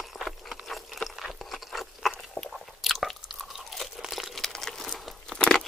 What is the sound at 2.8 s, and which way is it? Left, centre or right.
Chewing, centre.